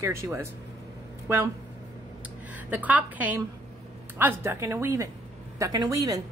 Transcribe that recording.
Scared she was. Well, the cop came. I was ducking and weaving, ducking and weaving.